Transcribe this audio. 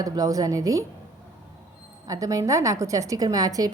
Blouse అనేది. అర్థమైందా? నాకు చెస్ట్ ఇక్కడ మ్యాచ్.